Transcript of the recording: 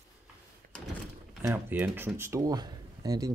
Out the entrance door and